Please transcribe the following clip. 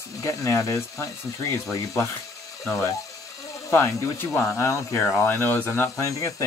Getting at is plant some trees, will you blech? No way. Fine, do what you want. I don't care. All I know is I'm not planting a thing.